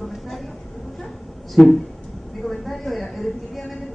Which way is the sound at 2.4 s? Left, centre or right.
Centre.